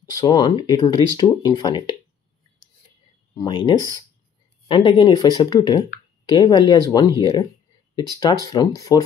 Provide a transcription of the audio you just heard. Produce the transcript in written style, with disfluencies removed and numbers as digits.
So on, it will reach to infinite. Minus, and again if I substitute k value as 1 here, it starts from 4.